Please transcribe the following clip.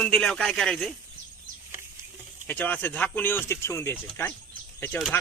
दिल्यावर काय करायचंय, ह्याच्यावर असं झाकून व्यवस्थित ठेवून द्यायचं. काय ह्याच्यावर झाक.